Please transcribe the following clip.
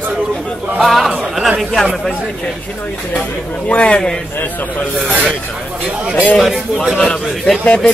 Allora mi chiama e fa dice no, io telefono. Muere. Sto a fare la presa, eh. Guarda la presa. Perché.